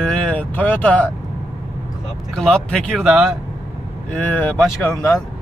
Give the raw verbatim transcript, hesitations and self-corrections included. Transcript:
Ee, Toyota Club, Club Tekirdağ e, başkanından.